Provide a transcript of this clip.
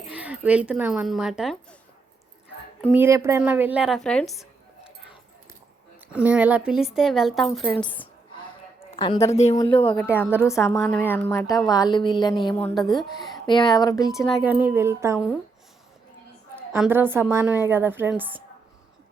వెళ్తున్నాం అన్నమాట. మీరు ఎప్పుడైనా వెళ్ళారా ఫ్రెండ్స్? మేము ఎలా పిలిస్తే వెళ్తాం ఫ్రెండ్స్. అందరు దేవుళ్ళు ఒకటే, అందరూ సమానమే అన్నమాట. వాళ్ళు వీళ్ళని ఏమి ఉండదు. మేము ఎవరు పిలిచినా కానీ వెళ్తాము. అందరం సమానమే కదా ఫ్రెండ్స్.